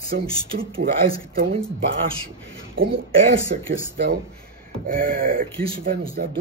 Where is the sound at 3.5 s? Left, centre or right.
Right.